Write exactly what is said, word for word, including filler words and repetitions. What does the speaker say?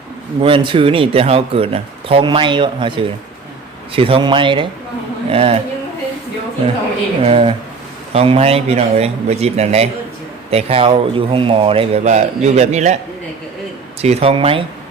บ่แม่นชื่อนี่แต่เฮาเกิดน่ะทองไม้วะเฮาชื่อชื่อทองไม้เด้ อ่า เออ ทองไม้พี่น้องเอ้ยบ่จิตนั่นเด้ แต่ข้าวอยู่ห้องหมอได้แบบว่าอยู่แบบนี้แหละ นี่ใดก็เอิ้น ชื่อทองไม้